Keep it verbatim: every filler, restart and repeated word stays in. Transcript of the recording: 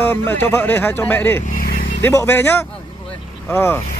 Cho vợ đi hay cho mẹ đi. Đi bộ về nhá. Ờ.